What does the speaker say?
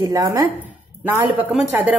இல்லாமல் நாலு பக்கமும் சதுர.